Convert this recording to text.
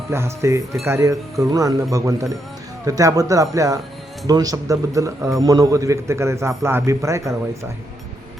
आपल्या हस्ते ते कार्य करून आणलं भगवंताने, तर त्याबद्दल आपल्या दोन शब्दाबद्दल मनोगत व्यक्त करायचा, आपला अभिप्राय करवायचा आहे.